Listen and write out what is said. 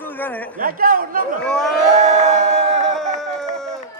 Yakai.